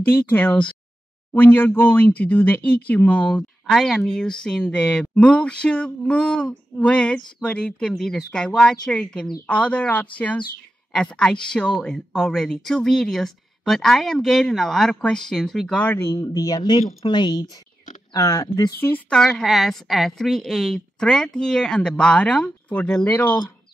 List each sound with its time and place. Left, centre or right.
0.0 s speech: left
3.6 s a woman's voice: centre
15.9 s speech: left
16.3 s speech: left
18.1 s speech: left
18.7 s speech: left
19.0 s a woman's voice: centre